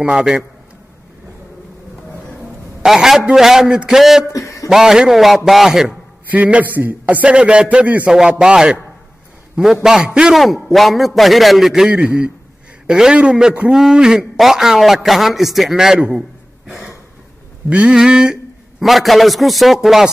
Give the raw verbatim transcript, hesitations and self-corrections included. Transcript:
Sugnaadeen. Axaduhaa midkeed daahirun waa daahir fii nafsihi, isaga daatadiisa waa daahir. Mudahirun waa mid dahira liqayrihi, hayru makruuhin oo aan la kahan isticmaaluhu. Biyihii marka laysku soo qulaas.